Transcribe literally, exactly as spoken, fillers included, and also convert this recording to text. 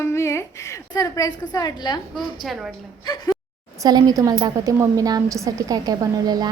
Mummy आहे. Surprise कसं वाटलं? खूप छान वाटलं. चला, मी तुम्हाला दाखवते मम्मीनं आमच्यासाठी काय काय बनवलेलं.